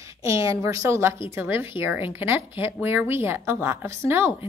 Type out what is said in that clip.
And we're so lucky to live here in Connecticut where we get a lot of snow.